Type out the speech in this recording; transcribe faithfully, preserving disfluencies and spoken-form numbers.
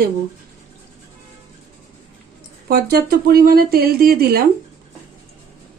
দেব। পর্যাপ্ত পরিমাণে তেল দিয়ে দিলাম।